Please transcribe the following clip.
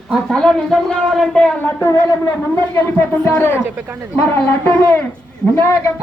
ఆ కళ నిజం కావాలంటే ఆ లడ్డు వేలంలో ముందరికి వెళ్ళిపోతుంటారు. మరి ఆ లడ్డుని వినాయక.